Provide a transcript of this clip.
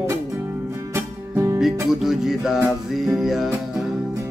Bicudo de Dazia.